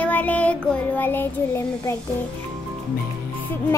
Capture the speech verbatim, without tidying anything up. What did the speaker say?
वाले गोल वाले झूले में बैठे। मैं।